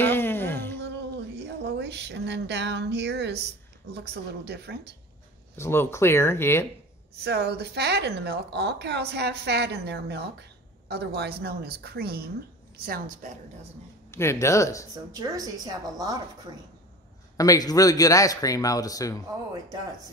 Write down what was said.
A little yellowish, and then down here is looks a little different. It's a little clearer, yeah. So the fat in the milk, all cows have fat in their milk, otherwise known as cream. Sounds better, doesn't it? It does. So Jerseys have a lot of cream. That makes really good ice cream, I would assume. Oh, it does.